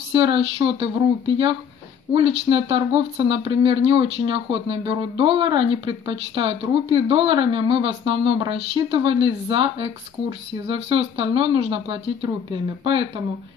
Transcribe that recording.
Все расчеты в рупиях. Уличные торговцы, например, не очень охотно берут доллары, они предпочитают рупии. Долларами мы в основном рассчитывались за экскурсии, за все остальное нужно платить рупиями. Поэтому